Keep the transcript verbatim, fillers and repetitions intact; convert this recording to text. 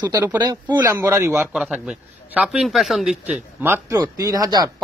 সুতার উপরে ফুল embroidery work করা থাকবে। শাফিন ফ্যাশন দিচ্ছে মাত্র তিন হাজার।